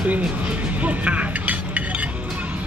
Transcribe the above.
Ini.